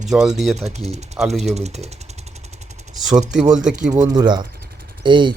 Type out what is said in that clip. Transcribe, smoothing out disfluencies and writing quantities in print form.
জল দিয়ে থাকি আলু জমিতে। সত্যি বলতে কি বন্ধুরা, এই।